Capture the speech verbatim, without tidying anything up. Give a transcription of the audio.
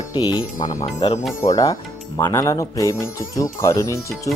కాబట్టి మనమందరము కూడా మనలను ప్రేమించుచు, కరుణించుచు.